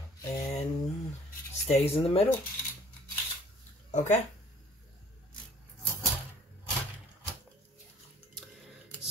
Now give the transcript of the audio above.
And stays in the middle. Okay.